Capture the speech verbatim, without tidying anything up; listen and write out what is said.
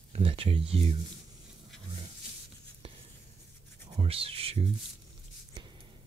Letter U, or a horseshoe.